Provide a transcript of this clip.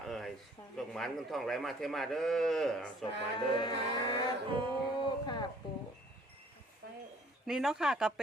ให้โชคหมานเงินทองไหลมาเทมาเด้อโชคหมานเด้อ สาธุค่ะปู่ นี่เนาะค่ะก็